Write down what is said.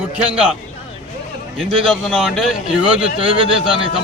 ముఖ్యంగా ఎందుకు చెప్తున్నామంటే ఈరోజు తెలుగుదేశానికి.